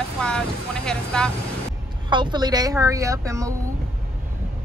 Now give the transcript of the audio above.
That's why I just went ahead and stopped. Hopefully they hurry up and move.